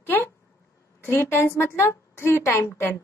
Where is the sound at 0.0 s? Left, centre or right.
Left.